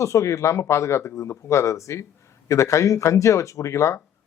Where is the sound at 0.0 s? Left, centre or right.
Left.